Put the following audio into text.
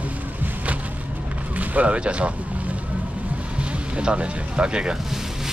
过来欲食啥？你等下者，打起来。